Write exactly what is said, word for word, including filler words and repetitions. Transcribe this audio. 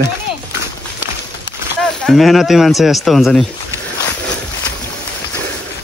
मेहनती मान्छे यस्तो हुन्छ नि।